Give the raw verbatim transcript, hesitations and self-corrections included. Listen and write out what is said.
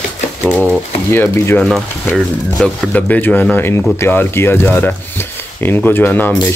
तो ये अभी जो है ना डब्बे जो है ना इनको तैयार किया जा रहा है। इनको जो है ना हमेशा।